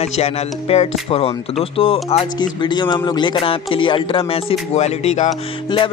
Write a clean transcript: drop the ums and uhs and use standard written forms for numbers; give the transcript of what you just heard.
Channel pets for home. तो दोस्तों आज की इस वीडियो में हम लोग लेकर आए आपके लिए ultra massive quality का।